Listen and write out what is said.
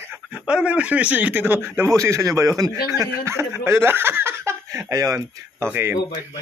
Parang may sumisingit dito. Nabusisan niyo ba yun? Hanggang ngayon, Kuya Brooks. Ayun na. Ayun. Okay.